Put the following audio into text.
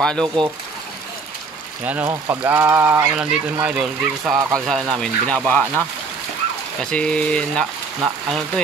Palo ko. Yan o, pag ulan dito mga idol, dito sa kalsada namin, binabaha na. Kasi ano to.